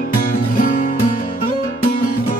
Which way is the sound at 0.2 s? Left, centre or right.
Left.